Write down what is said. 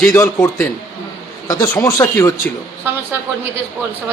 যে দল করতেন তাতে সমস্যা কি হচ্ছিল? সমস্যা কর্মীদের পরিষেবা।